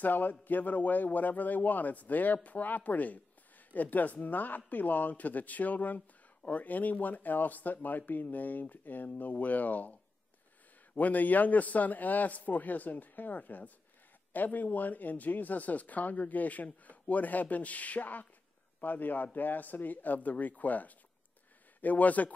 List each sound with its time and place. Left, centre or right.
0.0 s speech: left
11.0 s speech: left